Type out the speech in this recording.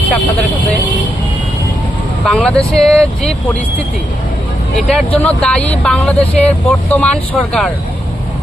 আপনাদের কাছে বাংলাদেশে যে পরিস্থিতি, এটার জন্য দায়ী বাংলাদেশের বর্তমান সরকার।